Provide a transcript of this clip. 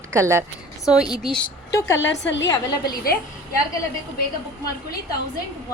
Colour. So ಇದಿಷ್ಟು ಕಲರ್ಸಲ್ಲಿ available ಇದೆ. ಯಾರಿಗೆಲ್ಲ ಬೇಕು ಬೇಗ ಬುಕ್ ಮಾಡ್ಕೊಳ್ಳಿ. 1000.